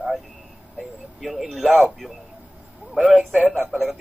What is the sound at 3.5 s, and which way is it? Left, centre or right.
Speech, centre.